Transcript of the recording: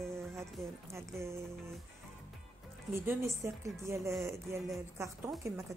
les demi-cercles ديال الكارطون كما.